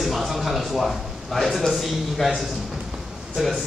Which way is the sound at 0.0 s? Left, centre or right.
Centre.